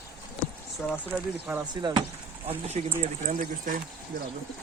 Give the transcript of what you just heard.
Sırasıyla değil, parasıyla. Abi bu şekilde yediklerini de göstereyim. Bir abi.